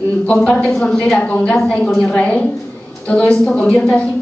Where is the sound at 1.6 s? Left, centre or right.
Centre.